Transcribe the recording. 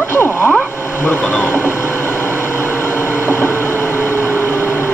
埋まるかな。